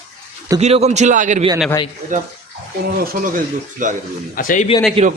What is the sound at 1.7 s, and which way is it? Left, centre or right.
Speech, centre.